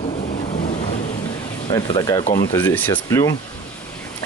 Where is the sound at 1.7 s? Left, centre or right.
Centre.